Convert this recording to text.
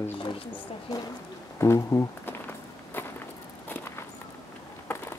Stuff, you know? Mm-hmm.